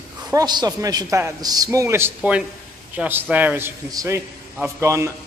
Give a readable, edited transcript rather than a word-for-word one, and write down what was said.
Across, I've measured that at the smallest point, just there, as you can see. I've gone